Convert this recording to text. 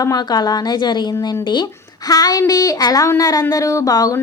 మాకు అలానే జరిగిందండి. హాయ్ అండి, ఎలా ఉన్నారు అందరూ? బాగున్నారు?